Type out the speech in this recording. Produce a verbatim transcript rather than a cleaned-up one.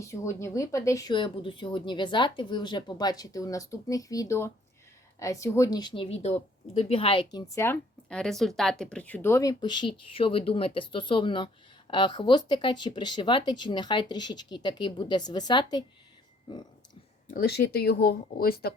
Сьогодні випаде, що я буду сьогодні в'язати, ви вже побачите у наступних відео. Сьогоднішнє відео добігає кінця. Результати причудові. Пишіть, що ви думаєте стосовно хвостика, чи пришивати, чи нехай трішечки такий буде звисати, лишити його ось так.